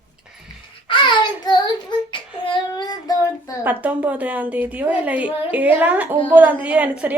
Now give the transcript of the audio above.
19ஆம் தேதியோ இல்லை 7ஆம் 9ஆம் தேதியோ எனக்கு சரியாக.